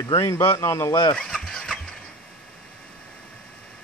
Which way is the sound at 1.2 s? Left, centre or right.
Centre.